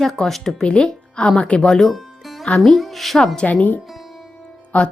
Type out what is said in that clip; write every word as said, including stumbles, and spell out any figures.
যা কষ্ট পেলে আমাকে বলো, আমি সব জানি।